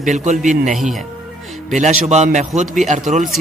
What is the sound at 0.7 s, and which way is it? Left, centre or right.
Speech, centre.